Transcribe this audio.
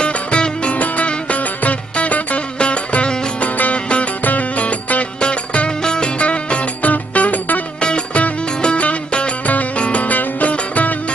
(no speech)